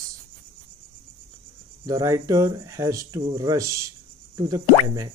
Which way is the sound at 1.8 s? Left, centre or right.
Centre.